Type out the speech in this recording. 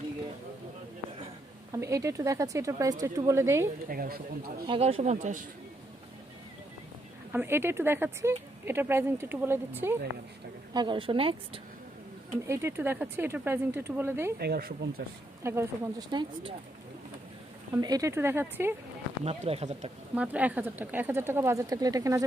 আমি এটা একটু দেখাচ্ছি, এটার প্রাইসটা একটু বলে দেই, 1150। 1150। আমি এটা একটু দেখাচ্ছি, এটার প্রাইসিংটা একটু বলে দিচ্ছি, 1100 টাকা। 1100। নেক্সট আমি এটা একটু দেখাচ্ছি, এটার প্রাইসিংটা একটু বলে দিই, 1150। 1150। নেক্সট আমি এটা একটু দেখাচ্ছি, মাত্র 1000 টাকা। মাত্র 1000 টাকা। 1000 টাকা বাজেট থাকলে এটা কেনা যাবে।